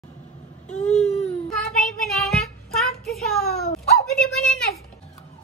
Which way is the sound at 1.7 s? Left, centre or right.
Centre.